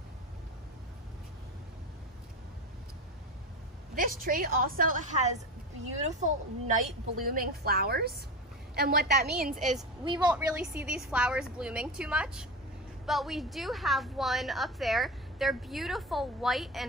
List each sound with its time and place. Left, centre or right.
3.9 s a woman's voice: right
9.6 s a woman's voice: centre
10.0 s a woman's voice: centre